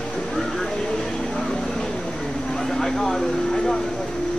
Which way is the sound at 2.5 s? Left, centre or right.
Centre.